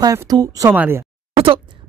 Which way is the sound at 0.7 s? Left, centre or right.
Right.